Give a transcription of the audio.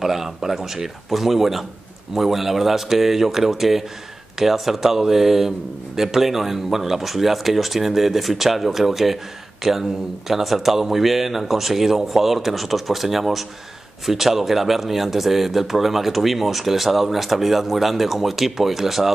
Para conseguir. Pues muy buena, muy buena. La verdad es que yo creo que ha acertado de pleno en, bueno, la posibilidad que ellos tienen de fichar. Yo creo que han acertado muy bien, han conseguido un jugador que nosotros pues teníamos fichado, que era Berni antes del problema que tuvimos, que les ha dado una estabilidad muy grande como equipo y que les ha dado